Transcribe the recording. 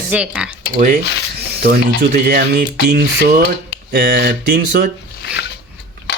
যে কা। ওই তো নিচুতে যে আমি 300।